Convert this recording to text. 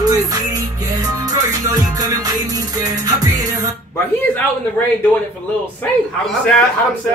City, yeah. Girl, you know you coming with me, yeah. I been Bro, he is out in the rain doing it for Lil Saint. How them.